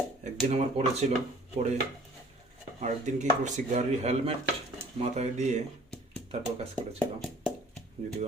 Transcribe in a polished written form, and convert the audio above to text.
একদিন আমার পড়েছিল, পরে আরেকদিন কী করছি, গাড়ির হেলমেট মাথায় দিয়ে তারপর কাজ করেছিলাম। যদিও।